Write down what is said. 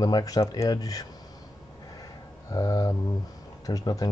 The Microsoft Edge. There's nothing.